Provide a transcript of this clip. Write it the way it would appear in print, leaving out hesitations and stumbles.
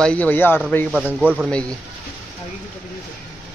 भाई ये भैया 8 रुपये की पतंग गोल फुरमे की। आगे की पकड़िए।